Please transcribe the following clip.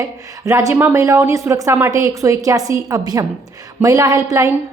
રાજ્યમાં મહિલાઓની સુરક્ષા માટે 181 અભયમ મહિલા હેલ્પલાઇન.